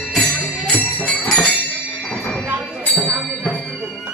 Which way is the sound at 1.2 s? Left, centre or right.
Centre.